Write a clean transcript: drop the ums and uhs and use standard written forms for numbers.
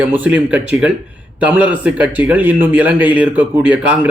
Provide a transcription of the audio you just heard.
முஸ்லிம் கட்சிகள், தமிழரசு கட்சிகள், இன்னும் இலங்கையில் இருக்கக்கூடிய காங்கிரஸ்.